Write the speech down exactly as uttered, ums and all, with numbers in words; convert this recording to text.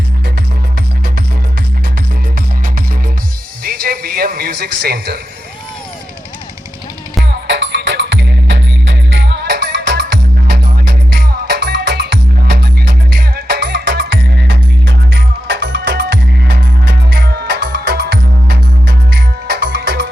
D J B M Music Center.